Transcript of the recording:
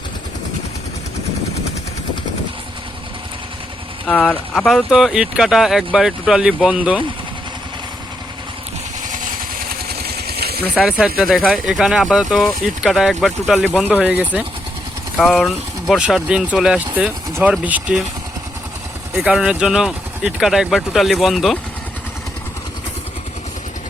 আর আপাতত ইট কাটা একবারে টোটালি বন্ধ। আমরা সাইড সাইডটা দেখাই, এখানে আপাতত ইট কাটা একবার টোটালি বন্ধ হয়ে গেছে, কারণ বর্ষার দিন চলে আসতে, ঝড় বৃষ্টি, এই কারণের জন্য ইট কাটা একবার টোটালি বন্ধ।